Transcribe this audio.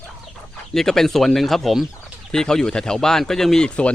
นี่ก็เป็นส่วนหนึ่งครับผม ที่เขาอยู่แถวๆบ้านก็ยังมีอีกส่วน